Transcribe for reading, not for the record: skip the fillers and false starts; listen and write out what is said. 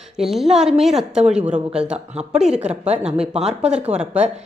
எல்லாருமே ரத்த வழி உறவுகள் தான். அப்படி இருக்கிறப்ப நம்மை பார்ப்பதற்கு வரப்ப.